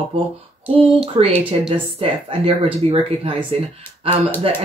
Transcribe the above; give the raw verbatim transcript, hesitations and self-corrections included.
Who created this stuff, and they're going to be recognizing um, the.